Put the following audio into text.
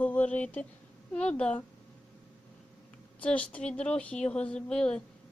Говорити. Ну да. Це ж твій друг, і його збили.